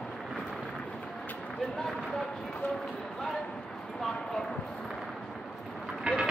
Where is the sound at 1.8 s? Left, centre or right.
Centre.